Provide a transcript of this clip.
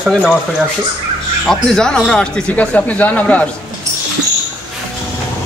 সঙ্গে নামাজ পড়ে আসছি। আপনি যান, আমরা আসতেছি। ঠিক আছে, আপনি যান, আমরা আসছি।